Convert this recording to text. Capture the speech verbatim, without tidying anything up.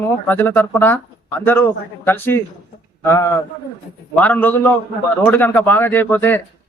ప్రజల తరపున అందరూ కలిసి ఆ, వారం రోజుల్లో రోడ్డు కనుక బాగా చేయకపోతే.